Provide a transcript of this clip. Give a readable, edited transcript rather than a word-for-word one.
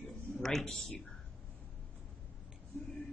Right here.